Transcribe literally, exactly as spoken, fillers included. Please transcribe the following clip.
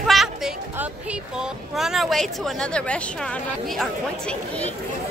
Traffic of people. We're on our way to another restaurant. We are going to eat.